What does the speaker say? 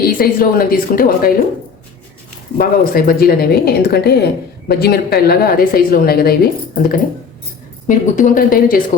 ఈ సైజులో ఉన్నవి తీసుకుంటే వంకాయలు బాగా వస్తాయి బజ్జీలు అనేవి. ఎందుకంటే బజ్జీ మిరపకాయలాగా అదే సైజులో ఉన్నాయి కదా ఇవి, అందుకని మీరు గుత్తి వంకాయలతో అయినా చేసుకోవచ్చు.